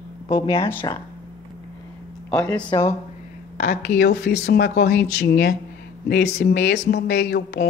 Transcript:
Vou me achar. Olha só, aqui eu fiz uma correntinha nesse mesmo meio ponto.